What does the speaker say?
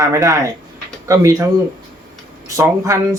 ไม่ได้ ก็มีทั้ง 2,000